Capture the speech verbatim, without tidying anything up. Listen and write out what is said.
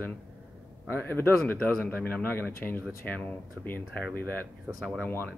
Uh, if it doesn't, it doesn't. I mean, I'm not gonna change the channel to be entirely that, because that's not what I wanted.